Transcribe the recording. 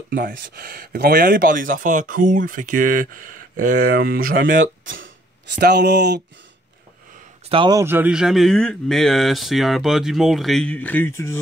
Nice. Fait qu'on va y aller par des affaires cool. Fait que je vais mettre Star-Lord. Star-Lord, je l'ai jamais eu, mais c'est un body mold réutilisé.